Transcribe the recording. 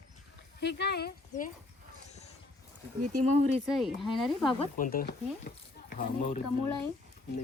हे काय आहे? हे ती मोहरीचं आहे, हाय ना रे भागवत? कोणतं? हे. हा, मोहरी. का मुळा आहे?